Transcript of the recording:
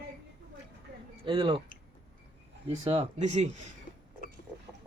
এই দিল। দিছ? দিছি।